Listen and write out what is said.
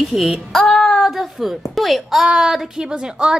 He ate all the food. You ate all the kibbles and all